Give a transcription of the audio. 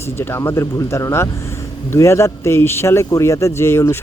যেটা আমাদের ভুল ধারণা। 2023 সালে কোরিয়াতে যে